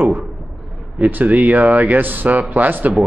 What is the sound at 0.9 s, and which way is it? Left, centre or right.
Speech, right.